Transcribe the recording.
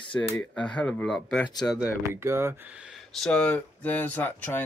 See a hell of a lot better. There we go. So there's that train.